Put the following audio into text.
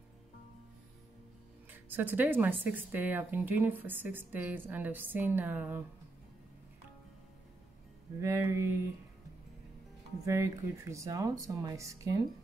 So today is my sixth day. I've been doing it for 6 days and I've seen very, very good results on my skin.